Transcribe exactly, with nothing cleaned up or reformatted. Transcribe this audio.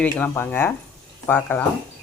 வைக்கலாம் பாங்க, பார்க்கலாம்.